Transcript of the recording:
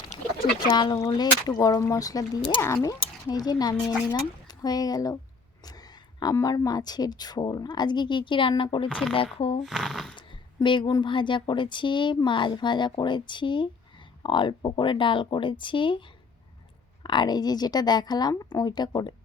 একটু জাল হলে একটু গরম মশলা দিয়ে আমি এই যে নামিয়ে নিলাম, হয়ে গেল আমার মাছের ঝোল। আজকে কী কী রান্না করেছি দেখো, বেগুন ভাজা করেছি, মাছ ভাজা করেছি, অল্প করে ডাল করেছি, আর এই যে যেটা দেখালাম ওইটা করে।